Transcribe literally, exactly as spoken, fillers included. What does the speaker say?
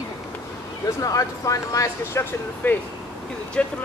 There's no art to find the Maya's construction in the face. He's a gentleman.